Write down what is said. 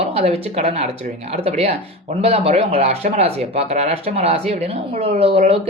அதை வச்சு கடனை அடைச்சிருவீங்க. அடுத்தபடியாக 9ஆம் பார்வை உங்களோட அஷ்டம ராசியை பார்க்குறாரு. அஷ்டம ராசி அப்படின்னு உங்களோட ஓரளவுக்கு.